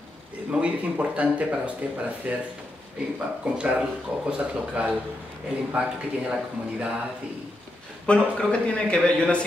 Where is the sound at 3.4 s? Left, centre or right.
Centre.